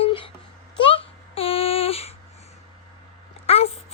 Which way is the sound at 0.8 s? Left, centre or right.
Centre.